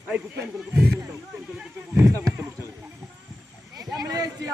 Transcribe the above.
Ai, kupen, kupen, kupen, kupen, kupen, kupen.